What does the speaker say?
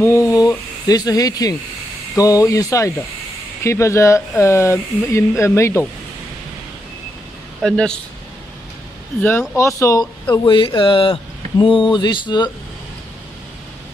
Move this heating, go inside, keep the in middle, and then also we move this.